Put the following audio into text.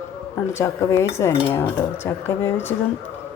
അതുകൊണ്ട് ചക്ക വേവിച്ചത് തന്നെയാണ് കേട്ടോ. ചക്ക വേവിച്ചതും.